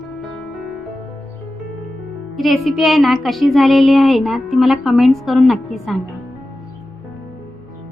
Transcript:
ही recipe आहे ना कशी झालेली आहे ना ती मला कमेंट्स करून नक्की सांगा.